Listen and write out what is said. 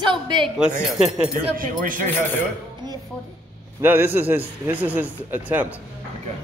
So big. Let's. You want me to show you how to do it? I need to fold it. No, this is his attempt. Okay.